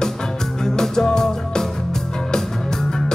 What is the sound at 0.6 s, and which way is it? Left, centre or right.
Music, centre.